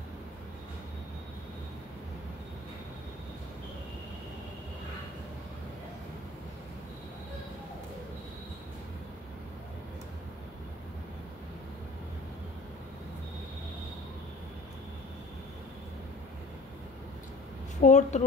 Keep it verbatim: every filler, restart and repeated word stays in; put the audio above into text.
Fourth row.